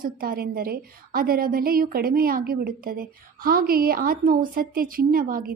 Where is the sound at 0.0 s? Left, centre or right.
Right.